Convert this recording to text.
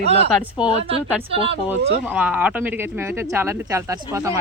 దీనిలో తడిసిపోవచ్చు, తడిసిపోకపోవచ్చు. ఆటోమేటిక్ అయితే మేమైతే చాలా అంటే చాలా తడిసిపోతాం.